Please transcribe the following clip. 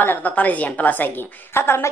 la 13e place-agi. Xaṭer ma